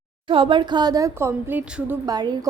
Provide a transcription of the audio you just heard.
সবার খাওয়া দাওয়া কমপ্লিট, শুধু বাড়ির।